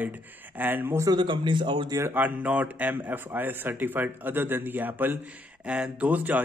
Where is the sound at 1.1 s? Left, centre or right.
Right.